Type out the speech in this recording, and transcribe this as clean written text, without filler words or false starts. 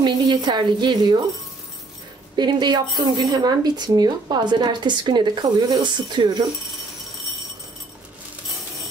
Menü yeterli geliyor. Benim de yaptığım gün hemen bitmiyor. Bazen ertesi güne de kalıyor ve ısıtıyorum.